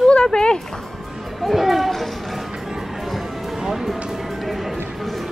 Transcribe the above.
猪的鼻。